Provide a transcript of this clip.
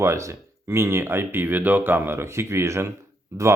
Увазі міні-IP відеокамеру Hikvision, два.